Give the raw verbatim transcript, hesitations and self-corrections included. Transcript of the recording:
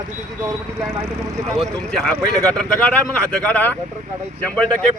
आधी त्याची गव्हर्नमेंटची लँड आहे त्याच्यामध्ये अहो, तुमची हा पहिले गटर तर काढा, मग हात काढा. गटर काढायची. शंभर टक्के.